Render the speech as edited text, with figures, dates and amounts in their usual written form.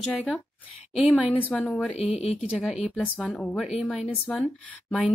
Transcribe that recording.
जाएगा। A minus 1 over a, a की जगह a plus 1 over a minus 1 minus।